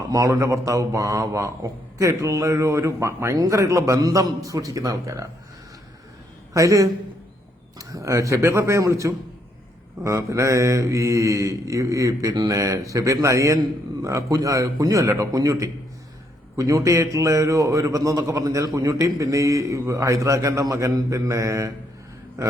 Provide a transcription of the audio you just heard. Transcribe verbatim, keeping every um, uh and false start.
മാളുവിന്റെ ഭർത്താവ് ബാവ ഒക്കെ ആയിട്ടുള്ള ഒരു ഒരു ഭ- ഭയങ്കരമായിട്ടുള്ള ബന്ധം സൂക്ഷിക്കുന്ന ആൾക്കാരാണ്. അതിൽ ഷബീറിനെ ഞാൻ വിളിച്ചു. ആ, പിന്നെ ഈ ഈ- ഈ പിന്നെ ഷബീറിന്റെ അനിയൻ ആ, കുഞ്ഞ് ആ, കുഞ്ഞുമല്ല കേട്ടോ, കുഞ്ഞുട്ടി. കുഞ്ഞുട്ടിയായിട്ടുള്ള ഒരു ഒരു ബന്ധം എന്നൊക്കെ പറഞ്ഞു കഴിഞ്ഞാൽ കുഞ്ഞുട്ടിയും പിന്നെ ഈ ഹൈദരാഖാന്റെ മകൻ പിന്നെ.